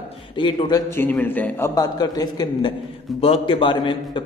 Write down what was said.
तो ये total change मिलते हैं। अब बात करते हैं इसके बग के बारे में। तो